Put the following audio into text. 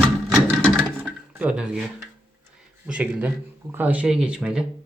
Gördüğünüz gibi bu şekilde. Bu karşıya geçmeli.